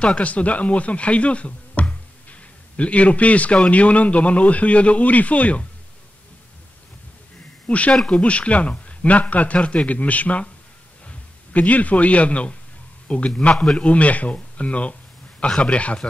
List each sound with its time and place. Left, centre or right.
0.0 s a man's voice: left
7.6 s speech: left
7.9 s speech: centre
8.2 s a man's voice: left